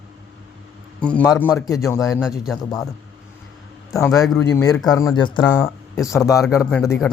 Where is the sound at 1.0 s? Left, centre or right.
Centre.